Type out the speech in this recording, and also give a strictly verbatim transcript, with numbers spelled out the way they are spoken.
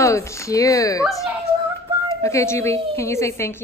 Oh, cute. Mommy, I love Barbie. Okay, Juby, can you say thank you?